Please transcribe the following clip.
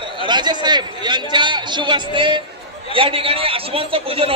राजेसाहेब यांच्या शुभ हस्ते या ठिकाणी अश्वांचं पूजन.